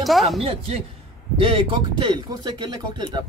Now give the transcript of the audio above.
Amiya chieng' cocktail, kosekele cocktail.